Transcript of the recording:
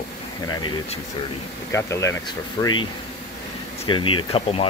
And I needed a 230. I got the Lennox for free. It's going to need a couple